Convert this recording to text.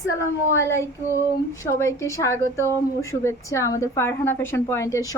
আসসালামু আলাইকুম, সবাইকে স্বাগতম ও শুভেচ্ছা আমাদের ফারহানা ফ্যাশন পয়েন্টের।